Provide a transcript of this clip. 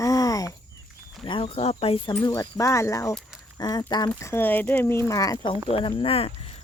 เราก็ไปสำรวจบ้านเรา ตามเคยด้วยมีหมาสองตัวนำหน้า